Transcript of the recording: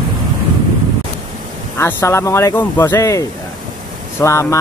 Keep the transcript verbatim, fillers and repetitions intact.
Assalamualaikum, Bose. Selamat.